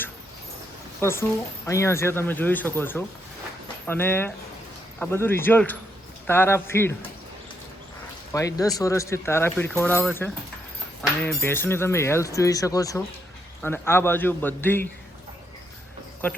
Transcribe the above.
પશુ અહીંયા છે, તમે જોઈ શકો છો. અને આ બધું રિઝલ્ટ તારા ફીડ. ભાઈ 10 વર્ષથી તારા ફીડ ખવડાવે છે અને ભેંસની તમે હેલ્થ જોઈ શકો છો. અને આ બાજુ બધી.